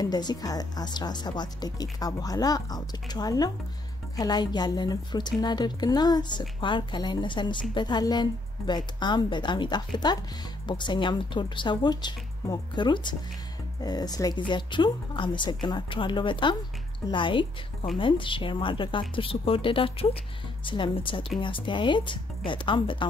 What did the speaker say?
እንደዚህ ከ17 ደቂቃ በኋላ አውጥቼዋለሁ። ከላይ ያለንን fruit እናደርግና ስኳር ከላይ እነሰንስበታለን። በጣም በጣም ይጣፍጣል። ቦክሰኛ የምትወዱ ሰዎች ሞክሩት። ስለ ጊዜያችሁ አመሰግናችኋለሁ በጣም። Like፣ comment፣ share ማድረግ አትርሱ ከወደዳችሁት። ስለምትሰጡኝ አስተያየት በጣም በጣም።